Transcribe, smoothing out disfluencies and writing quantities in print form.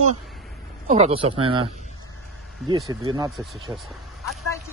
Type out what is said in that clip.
Ну, градусов, наверное, 10-12 сейчас.